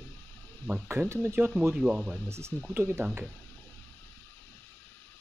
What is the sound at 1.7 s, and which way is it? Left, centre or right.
Speech, centre.